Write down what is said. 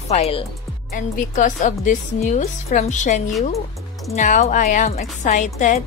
File. And because of this news from Shenyu, now I am excited.